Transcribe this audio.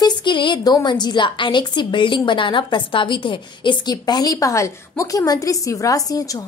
Office के लिए 2 मंजिला एनेक्सी बिल्डिंग बनाना प्रस्तावित है। इसकी पहली पहल मुख्यमंत्री शिवराज सिंह चौहान।